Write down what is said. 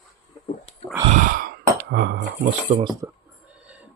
हा हा, मस्त मस्त.